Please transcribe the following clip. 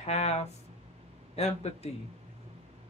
Have empathy.